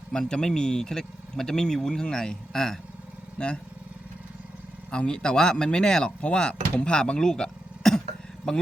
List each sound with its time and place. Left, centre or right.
0.1 s speech: centre
4.9 s speech: centre